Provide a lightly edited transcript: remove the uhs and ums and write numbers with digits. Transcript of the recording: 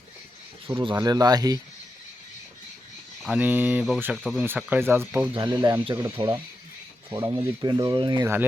सुरू झालेला आहे. आणि बघू शकता तुम्ही, सकाळीच आज पाऊस झालेला आहे आमच्याकडे थोडा थोडा, म्हणजे पेंडवळणी झाले.